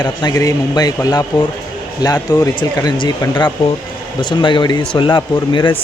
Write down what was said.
Ratnagiri, Mumbai, Kolhapur, Latur, Ichalkaranji, Pandharpur, Basavana Bagewadi, Solapur, Miraj.